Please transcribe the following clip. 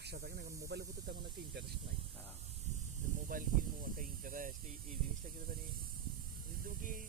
থাকে না, এখন মোবাইলের প্রতি তেমন একটা ইন্টারেস্ট নাই। যে মোবাইল কিনবো একটা ইন্টারেস্ট, এই জিনিসটা কিন্তু জানি কিন্তু কি।